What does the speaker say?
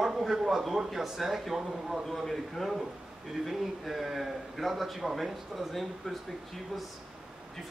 Órgão regulador, que é a SEC, órgão regulador americano, ele vem gradativamente trazendo perspectivas de